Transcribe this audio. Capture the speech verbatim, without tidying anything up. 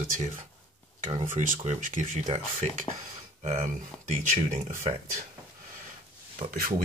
Positive going through square, which gives you that thick um, detuning effect. But before we